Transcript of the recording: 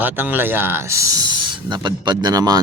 Batang Layas, napadpad na naman.